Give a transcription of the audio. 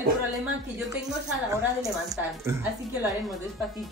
El problema que yo tengo es a la hora de levantar, así que lo haremos despacito.